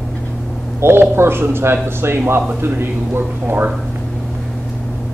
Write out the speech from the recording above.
All persons had the same opportunity who worked hard.